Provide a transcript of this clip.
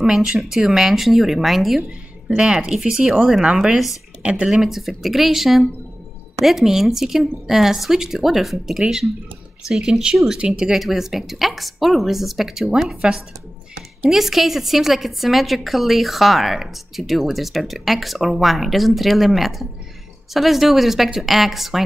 Mention you, remind you that if you see all the numbers at the limits of integration, that means you can switch the order of integration. So you can choose to integrate with respect to x or with respect to y first. In this case, it seems like it's symmetrically hard to do with respect to x or y. It doesn't really matter. So let's do it with respect to x. Why